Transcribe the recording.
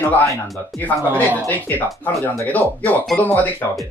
のが愛なんだっていう感覚でずっと生きてた彼女なんだけど、要は子供ができたわけ。